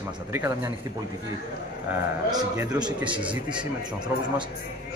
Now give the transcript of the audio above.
Μας στα Τρίκαλα, μια ανοιχτή πολιτική συγκέντρωση και συζήτηση με τους ανθρώπους μας.